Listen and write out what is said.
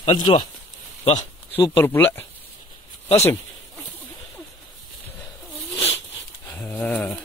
வந்துட்டு வா வா, சூப்பர் புள்ள. வா சாமி.